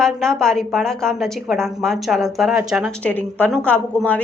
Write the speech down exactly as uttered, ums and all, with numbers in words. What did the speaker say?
માર્ગના બારીપાડા ગામ નજીક વળાંકમાં ચાલક દ્વારા અચાનક સ્ટેરિંગ પરનો કાબુ ગુમાવી.